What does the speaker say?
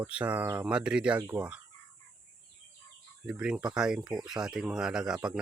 Sa Madre de Agua. Libreng pakain po sa ating mga alaga pag.